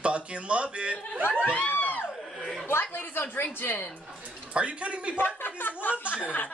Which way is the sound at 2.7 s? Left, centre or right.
Left.